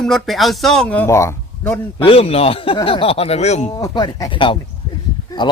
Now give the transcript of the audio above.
รถไปเอาซ่องเหรอ บ่ ดน ลืมเนาะ น่ะลืม โอ้ บ่ได้ ครับ